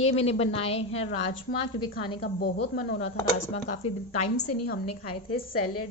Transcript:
ये मैंने बनाए हैं राजमा, क्योंकि खाने का बहुत मन हो रहा था राजमा, काफ़ी टाइम से नहीं हमने खाए थे। सैलेड।